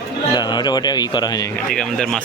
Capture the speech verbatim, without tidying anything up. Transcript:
দাঁড়ান, ওটা ওটা ই করা হয়নি। এদিকে আমাদের মাছ।